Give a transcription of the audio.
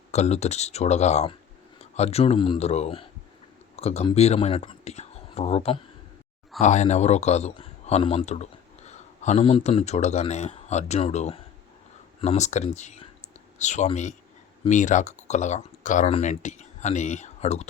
కళ్ళు తెరిచి చూడగా అర్జునుడి ముందర ఒక గంభీరమైనటువంటి రూపం. ఆయన ఎవరో కాదు, హనుమంతుడు. హనుమంతుని చూడగానే అర్జునుడు నమస్కరించి, స్వామి, మీ రాకకు గల కారణమేంటి అని అడుగుతాడు.